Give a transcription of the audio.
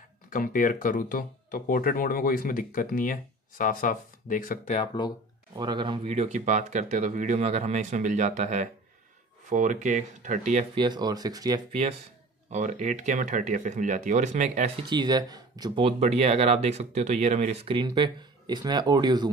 Compare करूँ तो portrait mode में कोई इसमें दिक्कत नहीं है, साफ साफ देख सकते हैं आप लोग। और अगर हम वीडियो की बात करते हैं तो वीडियो में अगर हमें इसमें मिल जाता है 4K 30 FPS और 60 FPS और 8K में 30 FPS मिल जाती है। और इसमें एक ऐसी चीज़ है जो बहुत बढ़िया है, अगर आप देख सकते हो तो ये रहा मेरी स्क्रीन पे, इसमें ऑडियो जूम।